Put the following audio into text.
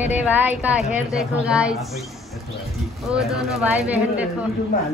मेरे भाई का हेयर देखो गाइस, वो दोनों भाई बहन देखो।